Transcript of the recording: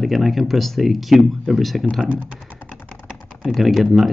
Again, I can press the Q every second time. I'm gonna get a nice.